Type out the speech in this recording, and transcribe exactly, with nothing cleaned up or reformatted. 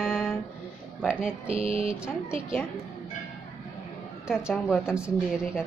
Mbak Neti cantik ya. Kacang buatan sendiri.